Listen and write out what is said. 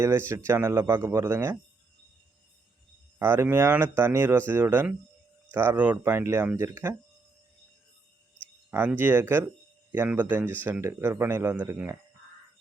Real estate சேனலில் பார்க்க போகிறதுங்க. அருமையான தண்ணீர் வசதியுடன் தார் ரோடு பாயிண்ட்லேயே அமைஞ்சிருக்க 5 ஏக்கர் 85 சென்ட் விற்பனையில் வந்துருக்குங்க.